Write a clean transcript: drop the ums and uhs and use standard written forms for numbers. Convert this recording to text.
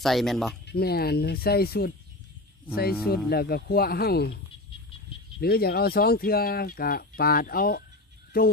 ใส่แม่นบ่ แม่นใส่สุด ใส่สุดแล้วก็คั่วหั่ง หรืออยากเอาสองเทือก็ปาดเอาจง